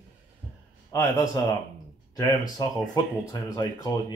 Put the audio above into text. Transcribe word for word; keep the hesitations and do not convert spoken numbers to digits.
Oh, that's that um, German soccer football team, as they call it.